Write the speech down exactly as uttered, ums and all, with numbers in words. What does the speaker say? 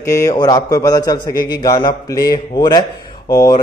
और आपको पता चल सके कि गाना प्ले हो रहा है। और।